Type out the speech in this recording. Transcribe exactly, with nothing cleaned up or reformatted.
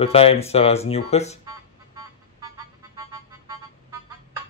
Пытаемся разнюхать.